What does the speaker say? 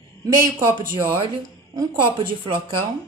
Meio copo de óleo, um copo de flocão.